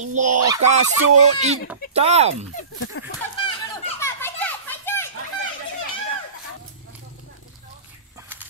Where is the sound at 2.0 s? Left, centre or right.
Centre.